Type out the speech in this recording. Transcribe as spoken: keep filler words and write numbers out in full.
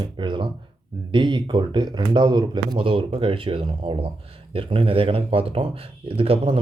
எழுதலாம். D equal to ரெண்டாவது உறுப்புலேருந்து மொதல் உறுப்பை கழிச்சு எழுதணும், அவ்வளோதான். ஏற்கனவே நிறைய கணக்கு பார்த்துட்டோம். இதுக்கப்புறம்.